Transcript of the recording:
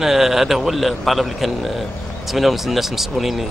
هذا هو الطلب اللي كنتمناو من الناس المسؤولين.